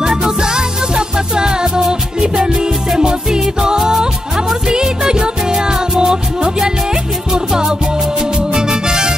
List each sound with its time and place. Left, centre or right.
0.0 s music: right
3.0 s music: centre
8.2 s music: right